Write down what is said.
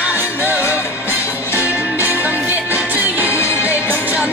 Enough. Keep me from getting to you, babe. Don't you?